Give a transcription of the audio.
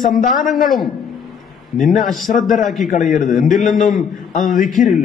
സന്താനങ്ങളും നിന്നെ അശ്രദ്ധരാക്കി കളയരുത്. എന്തിൽ നിന്നും?